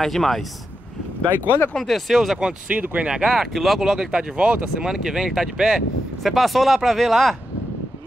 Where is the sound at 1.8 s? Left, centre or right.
Centre.